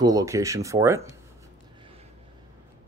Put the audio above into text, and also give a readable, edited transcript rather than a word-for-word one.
Location for it.